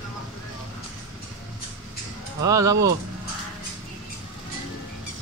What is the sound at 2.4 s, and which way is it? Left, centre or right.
Speech, centre.